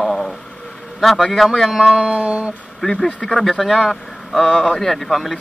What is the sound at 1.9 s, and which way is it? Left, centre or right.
Music, right.